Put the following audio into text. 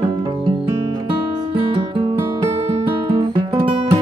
(no speech)